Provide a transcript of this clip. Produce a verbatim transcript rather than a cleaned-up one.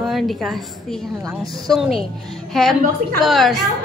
Dikasih langsung nih hampers.